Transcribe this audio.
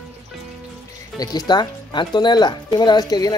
Y aquí está Antonella. Primera vez que viene.